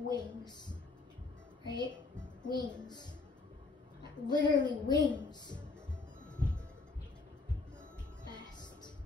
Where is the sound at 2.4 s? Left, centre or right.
Centre.